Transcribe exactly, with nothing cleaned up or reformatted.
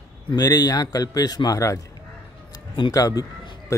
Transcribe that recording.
मेरे यहाँ कल्पेश महाराज, उनका।